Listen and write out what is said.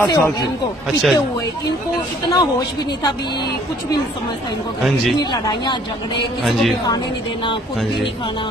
से हो गए इनको पीते हुए, इनको इतना होश भी नहीं था, भी कुछ भी नहीं समझता इनको। इतनी लड़ाइयाँ, झगड़े, किसी को भी खाने नहीं देना, खुद भी नहीं खाना।